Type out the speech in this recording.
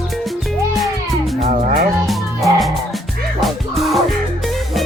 આવ આવ.